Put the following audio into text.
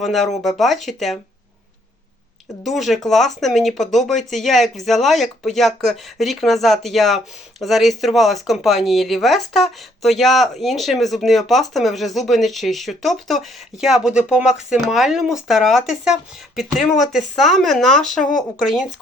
Вона робить, бачите? Дуже класно, мені подобається. Я як взяла, як рік назад я зареєструвалась в компанії Лівеста, то я іншими зубними пастами вже зуби не чищу. Тобто я буду по максимальному старатися підтримувати саме нашого українського.